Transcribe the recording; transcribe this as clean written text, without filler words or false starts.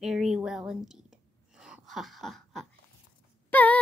Very well indeed. Ha ha ha. Bye!